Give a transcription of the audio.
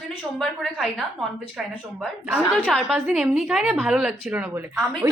জন্য সোমবার করে খাই না, ননভেজ খাই না সোমবার। আমি তো 4-5 দিন এমনি খাই না, ভালো লাগছিল না বলে। আমি।